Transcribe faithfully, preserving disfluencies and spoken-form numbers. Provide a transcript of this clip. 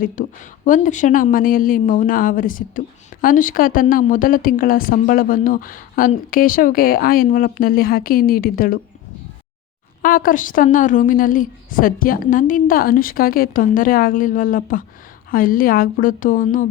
ಒಂದು ಕ್ಷಣ ಮನೆಯಲ್ಲಿ ಮೌನ ಆವರಿಸಿತ್ತು. ಅನುಷ್ಕಾ ತನ್ನ ಮೊದಲ ತಿಂಗಳ ಸಂಬಳವನ್ನು ಕೇಶವ್ಗೆ ಆ ಎನ್ವಲಪ್ನಲ್ಲಿ ಹಾಕಿ ನೀಡಿದ್ದಳು. ಆಕರ್ಷ್ ತನ್ನ ರೂಮಿನಲ್ಲಿ, ಸದ್ಯ ನನ್ನಿಂದ ಅನುಷ್ಕಾಗೆ ತೊಂದರೆ ಆಗಲಿಲ್ವಲ್ಲಪ್ಪ, ಎಲ್ಲಿ ಆಗ್ಬಿಡುತ್ತೋ ಅನ್ನೋ.